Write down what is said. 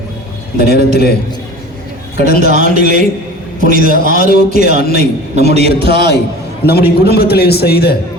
இந்த நேரத்திலே கடந்த ஆண்டிலே புனித ஆரோக்கிய அன்னை நம்முடைய தாய் நம்முடைய குடும்பத்திலே செய்த